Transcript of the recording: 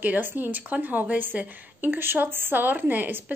Պատկերացնի ինչքան հավես է։ Ինքը շատ սառն է, այսպես։